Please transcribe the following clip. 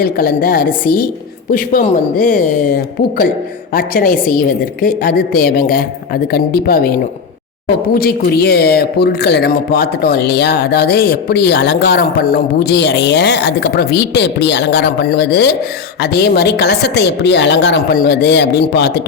கலந்த அரிசி, புஷ்பம் வந்து பூக்கள் அர்ச்சனை செய்வதற்கு அது தேவைங்க. அது கண்டிப்பாக வேணும். இப்போ பூஜைக்குரிய பொருட்களை நம்ம பார்த்துட்டோம் இல்லையா? அதாவது எப்படி அலங்காரம் பண்ணோம் பூஜை அறையை, அதுக்கப்புறம் வீட்டை எப்படி அலங்காரம் பண்ணுவது, அதே மாதிரி கலசத்தை எப்படி அலங்காரம் பண்ணுவது அப்படின்னு பார்த்துட்டோம்.